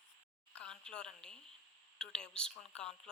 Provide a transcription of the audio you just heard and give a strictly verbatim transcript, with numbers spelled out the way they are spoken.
Cornflour అండి, two table spoon cornflour.